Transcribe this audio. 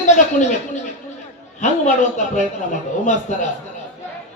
ಮ್ಯಾಗ ಕುಣಿಬೇಕು. ಹಂಗ ಮಾಡುವಂತ ಪ್ರಯತ್ನ ಮಾಡು ಮಾಸ್ತರ.